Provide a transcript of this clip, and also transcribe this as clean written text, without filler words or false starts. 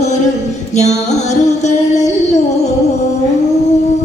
ഞാറുകളല്ലോ.